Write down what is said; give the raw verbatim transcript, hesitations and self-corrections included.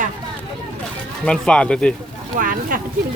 มันฝาดเลยดิ หวานค่ะชิม